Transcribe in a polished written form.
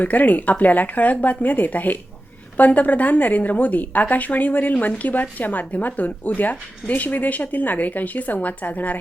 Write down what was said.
कुलकर्णी आपल्याला ठळक बातम्या देत आहे. पंतप्रधान नरेंद्र मोदी आकाशवाणीवरील मन की बातच्या माध्यमातून उद्या देशविदेशातील नागरिकांशी संवाद साधणार.